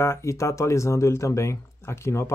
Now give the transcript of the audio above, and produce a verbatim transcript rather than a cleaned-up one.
E tá atualizando ele também aqui no aparelho.